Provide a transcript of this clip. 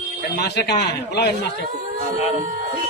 Headmaster कहाँ है? बुलाओ हेडमास्टर को।